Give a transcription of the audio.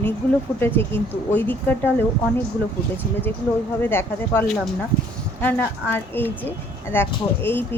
অনেকগুলো ফুটেছে, কিন্তু ওই দিককার ডালেও অনেকগুলো ফুটেছিল, যেগুলো ওইভাবে দেখাতে পারলাম না। আর এই যে দেখো এই।